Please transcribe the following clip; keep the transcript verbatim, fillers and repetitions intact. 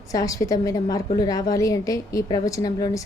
శాశ్వతమైన మార్పులు రావాలి అంటే ఈ ప్రవచనంలోని.